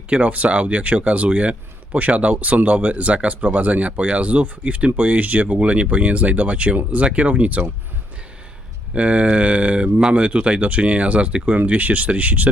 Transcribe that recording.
Kierowca Audi, jak się okazuje, posiadał sądowy zakaz prowadzenia pojazdów i w tym pojeździe w ogóle nie powinien znajdować się za kierownicą. Mamy tutaj do czynienia z artykułem 244.